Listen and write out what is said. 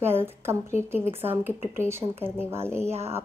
12th competitive exam की preparation करने वाले या आप।